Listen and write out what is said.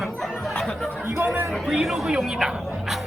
이거는 브이로그용이다.